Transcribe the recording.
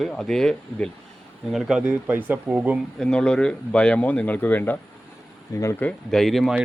അതേ ഇതിൽ നിങ്ങൾക്കത് പൈസ പോകും എന്നുള്ളൊരു ഭയമോ നിങ്ങൾക്ക് വേണ്ട. നിങ്ങൾക്ക് ധൈര്യമായി.